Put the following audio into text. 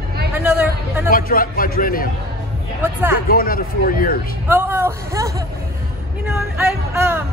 Another Quadrennium. What's that? Go another 4 years. Oh. You know, I'm.